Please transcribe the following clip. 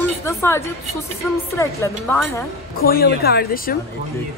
Üstüne sadece sosis ve mısır ekledim. Daha ne? Konyalı kardeşim.